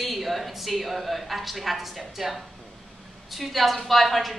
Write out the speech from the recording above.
CEO and COO actually had to step down. 2,500